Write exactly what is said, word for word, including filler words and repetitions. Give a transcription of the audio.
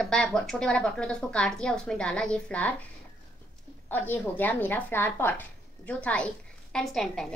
डब्बा छोटे वाला बॉटल होता है उसको काट दिया, उसमें डाला ये फ्लावर और ये हो गया मेरा फ्लावर पॉट जो था एक पेन स्टैंड पहले।